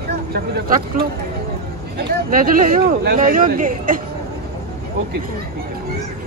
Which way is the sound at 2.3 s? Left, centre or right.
Right.